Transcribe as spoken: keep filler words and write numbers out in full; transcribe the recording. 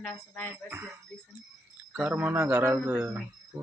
असं बाहेर बसलेलं दिसन. करमना घरात. करमतच नाही.